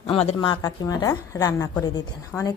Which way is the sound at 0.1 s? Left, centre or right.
Left.